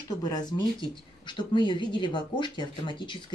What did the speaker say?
Чтобы разметить, чтобы мы ее видели в окошке автоматической.